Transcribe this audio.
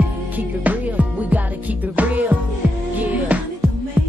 Keep it real, we gotta keep it real. Yeah.